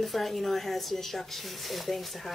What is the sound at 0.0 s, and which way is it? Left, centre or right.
A woman's voice, centre.